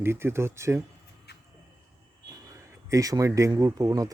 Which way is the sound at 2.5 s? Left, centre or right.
Right.